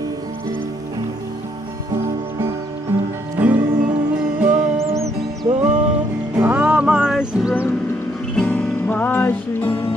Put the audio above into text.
You, Lord, are my strength, my shield.